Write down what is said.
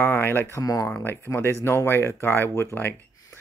Like, come on, like, come on. There's no way a guy would like